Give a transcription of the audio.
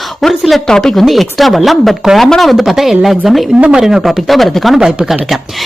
ஒரு சில டாபிக் வந்து எக்ஸ்ட்ரா வரலாம். பட் காமனா வந்து பார்த்தா எல்லா எக்ஸாம்லயும் இந்த மாதிரியான டாபிக் தான் வரதுக்கான வாய்ப்புகள் இருக்கு.